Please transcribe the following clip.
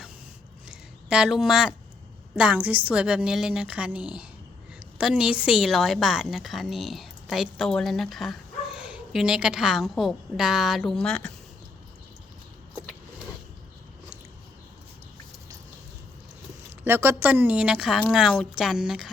ดารุมะ ด่างสวยๆแบบนี้เลยนะคะนี่ ต้นนี้400 บาทนะคะนี่ไตโตแล้วนะคะ อยู่ในกระถาง6ดารุมะ แล้วก็ต้นนี้นะคะ เงาจันนะคะ